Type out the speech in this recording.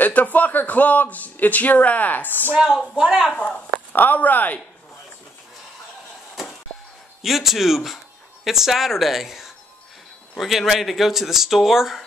If the fucker clogs, it's your ass. Well, whatever. All right. YouTube, it's Saturday. We're getting ready to go to the store.